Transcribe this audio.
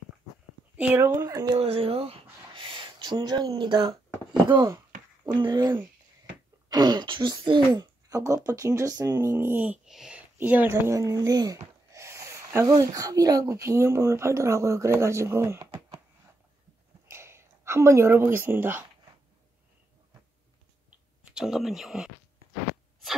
네, 여러분 안녕하세요. 중정입니다. 이거 오늘은 줄스 아구아빠 김줄스님이 매장을 다녀왔는데 아구이 컵이라고 비니용품을 팔더라고요. 그래가지고 한번 열어보겠습니다. 잠깐만요.